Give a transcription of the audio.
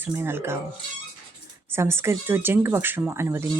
നൽകാവൂ. സംസ്കരിച്ചതോ junk ഭക്ഷണമോ അനുവദനീയമല്ല.